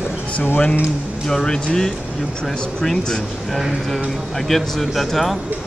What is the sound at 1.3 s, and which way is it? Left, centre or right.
Speech, centre.